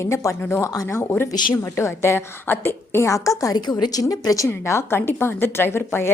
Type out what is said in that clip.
என்ன பண்ணணும்? ஆனால் ஒரு விஷயம் மட்டும் அத்தை, அத்தை என் அக்கா காரிக்கு ஒரு சின்ன பிரச்சனைனா கண்டிப்பாக அந்த டிரைவர் பையன்.